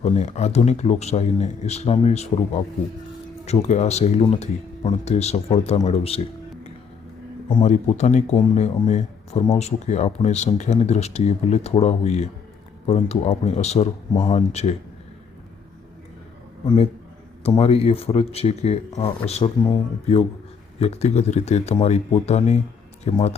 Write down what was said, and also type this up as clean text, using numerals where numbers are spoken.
અને આધુનિક લોકશાહીને ઇસ્લામી સ્વરૂપ આપવું. જો કે આ સહેલું નથી, પણ તે સફળતા મેળવશે. અમારી પોતાની કોમને અમે ફરમાવશું કે આપણે સંખ્યાની દ્રષ્ટિએ ભલે થોડા હોઈએ, પરંતુ આપણી અસર મહાન છે. અને તમારી એ ફરજ છે કે આ અસરનો ઉપયોગ વ્યક્તિગત રીતે તમારી પોતાની કે માત્ર.